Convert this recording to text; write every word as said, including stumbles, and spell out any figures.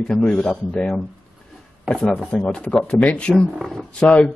You can move it up and down. That's another thing I forgot to mention. So.